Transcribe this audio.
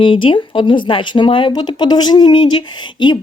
Міді, однозначно має бути по довжині міді, і